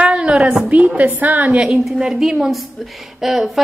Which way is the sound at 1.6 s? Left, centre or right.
Centre.